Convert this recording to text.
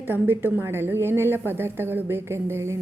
ತಂಬಿಟ್ಟು ಮಾಡಲು ಏನೆಲ್ಲ ಪದಾರ್ಥಗಳು ಬೇಕೆಂದೇಳಿ.